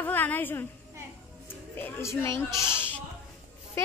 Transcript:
Lá, né, Júnior? É. Felizmente.